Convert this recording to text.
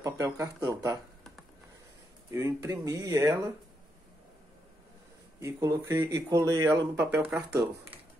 Papel cartão, tá? Eu imprimi ela e coloquei e colei ela no papel cartão.